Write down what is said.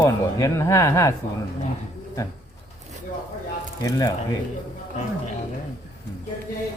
เห็น550 เห็นแล้วพี่ ไปเอาเลย